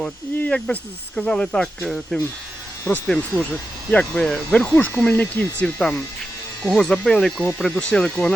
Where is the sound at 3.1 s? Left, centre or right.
Left.